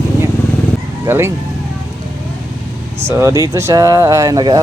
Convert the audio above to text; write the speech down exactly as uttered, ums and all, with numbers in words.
Galing. So dito siya ay nag.